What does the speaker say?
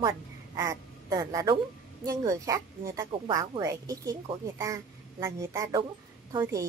Mình là đúng, nhưng người khác người ta cũng bảo vệ ý kiến của người ta là người ta đúng. Thôi thì.